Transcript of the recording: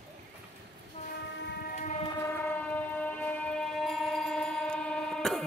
(no speech)